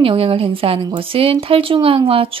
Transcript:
영향을 행사하는 것은 탈중앙화.